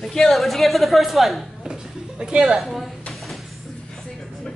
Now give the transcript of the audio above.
Michaela, what'd you get for the first one? Michaela. 4, 6, 2.